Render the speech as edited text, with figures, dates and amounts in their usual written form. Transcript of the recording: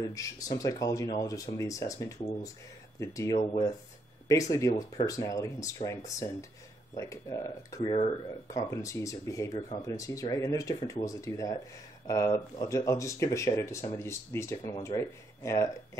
Some psychology knowledge of some of the assessment tools that basically deal with personality and strengths and like career competencies or behavior competencies, right? And there's different tools that do that. I'll just give a shout out to some of these different ones, right?